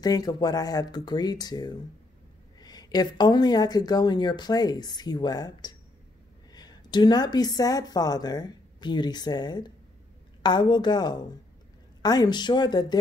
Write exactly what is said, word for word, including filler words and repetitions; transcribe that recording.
Think of what I have agreed to. If only I could go in your place, he wept. Do not be sad, father, Beauty said. I will go. I am sure that there